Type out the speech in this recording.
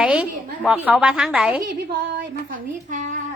บอกเขามาทางไหน พี่บอยมาฝั่งนี้ค่ะ